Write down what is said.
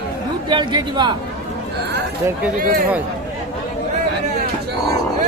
দুধ 1.5 কেজি বা। 1.5 কেজি দুধ হয়।